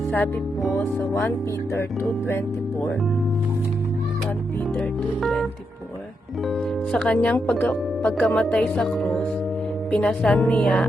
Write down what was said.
Sabi po sa 1 Peter 2:24, 1 Peter 2:24, sa kanyang pagkamatay sa krus, pinasan niya.